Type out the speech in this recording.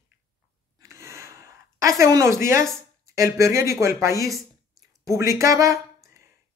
Hace unos días, el periódico El País publicaba